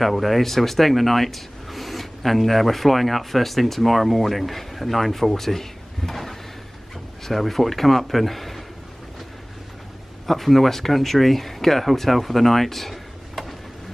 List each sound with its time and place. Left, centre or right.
0.0 s a man's voice: centre
10.2 s speech: centre